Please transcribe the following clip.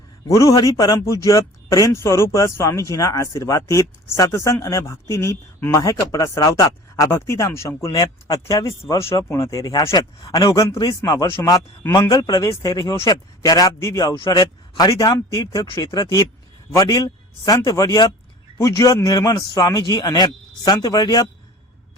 ગુરુ હરિ પરમ પૂજ્ય પ્રેમ સ્વરૂપ સ્વામીજીના આશીર્વાદથી સત્સંગ અને ભક્તિની મહેક પ્રસરાવતા આ ભક્તિધામ સંકુલને 28 વર્ષ પૂર્ણ થઈ રહ્યા છે અને 29મા વર્ષમાં મંગલ પ્રવેશ થઈ રહ્યો છે. ત્યારે આ દિવ્ય અવસરે હરિધામ તીર્થ ક્ષેત્રથી વડીલ સંત વર્ય પૂજ્ય નિર્મળ સ્વામીજી અને સંત વર્ય.